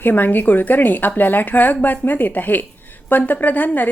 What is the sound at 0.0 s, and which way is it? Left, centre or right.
A woman's voice, left.